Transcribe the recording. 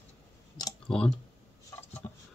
هون.